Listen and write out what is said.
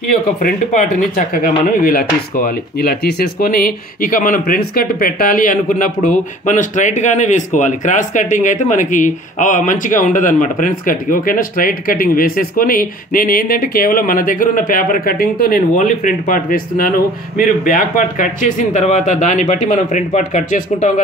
ఈ యొక్క ఫ్రంట్ పార్ట్ని చక్కగా మనం ఇలా తీసుకోవాలి. ఇలా తీసేసుకొని ఇక మనం ఫ్రంట్ కట్ పెట్టాలి అనుకున్నప్పుడు మనం స్ట్రైట్గానే వేసుకోవాలి. క్రాస్ కటింగ్ అయితే మనకి మంచిగా ఉండదు అనమాట ఫ్రంట్ కట్కి. ఓకేనా? స్ట్రైట్ కటింగ్ వేసేసుకొని నేను ఏంటంటే కేవలం మన దగ్గర ఉన్న పేపర్ కటింగ్తో నేను only front part వేస్తున్నాను. మీరు back part cut చేసిన తర్వాత దాన్ని బట్టి మనం front part cut చేసుకుంటాం.